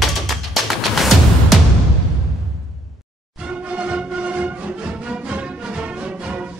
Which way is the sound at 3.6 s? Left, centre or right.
Right.